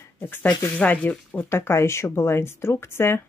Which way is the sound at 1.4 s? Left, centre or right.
Left.